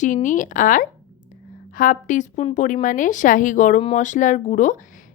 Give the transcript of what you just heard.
চিনি আর half teaspoon পরিমাণে শাহি গরম মশলার গুঁড়ো।